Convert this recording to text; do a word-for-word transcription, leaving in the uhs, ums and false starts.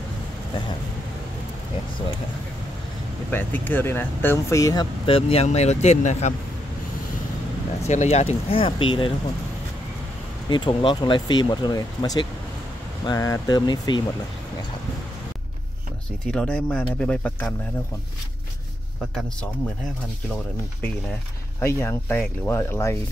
นะฮะ เนี่ยสวยครับ มีแปะสติ๊กเกอร์ด้วยนะ เติมฟรีครับ เติมยางไนโตรเจนนะครับ เช็คระยะถึง ห้า ปีเลยทุกคน มีถุงล็อกถุงอะไรฟรีหมดเลย มาเช็ค มาเติมนี่ฟรีหมดเลยนะครับ สิ่งที่เราได้มานะเป็นใบประกันนะทุกคน ประกัน สองหมื่นห้าพัน กิโลต่อหนึ่งปีนะ ถ้ายางแตกหรือว่าอะไร